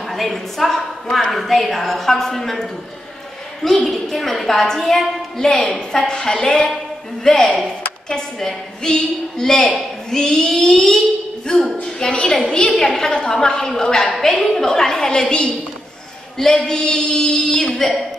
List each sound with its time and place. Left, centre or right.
0.0 s a sound: centre
0.6 s a woman's voice: centre
1.3 s a woman's voice: centre
3.8 s a woman's voice: centre
14.2 s a woman's voice: centre
17.7 s a woman's voice: centre